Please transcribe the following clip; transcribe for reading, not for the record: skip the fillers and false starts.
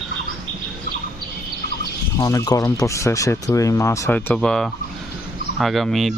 অনেক গরম পড়ছে, সেহেতু এই মাছ হয়তো বা আগামী